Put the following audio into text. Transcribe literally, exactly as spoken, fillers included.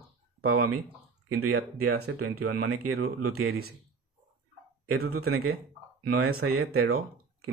পাওঁ আমি, কিন্তু ইয়াত দিয়া আছে টুৱেণ্টি ওৱান, মানে কি এইটো লুটিয়াই দিছে। এইটোতো তেনেকৈ নয়ে চাৰিয়ে তেৰ।